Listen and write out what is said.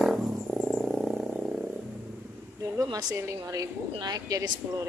Dulu masih 5.000, naik jadi 10.000.